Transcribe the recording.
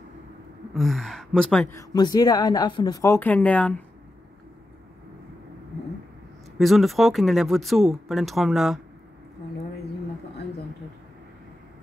Muss jeder eine Affe eine Frau kennenlernen? Mhm. Wieso eine Frau kennenlernen? Wozu? Bei den Trommler? Weil er sich immer vereinsamt hat.